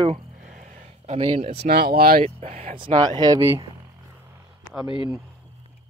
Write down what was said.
I mean, it's not light, it's not heavy. I mean,